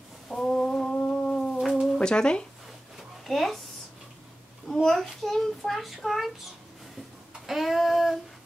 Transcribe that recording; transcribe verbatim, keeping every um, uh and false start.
Oh. Which are they? This Morphing flashcards and.